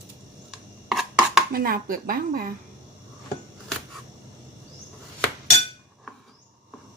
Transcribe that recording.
มะนาวเปลือกบางๆ